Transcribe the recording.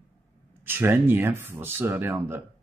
全年辐射量的。